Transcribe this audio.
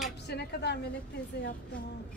Pişene kadar Melek teyze yaptı ha.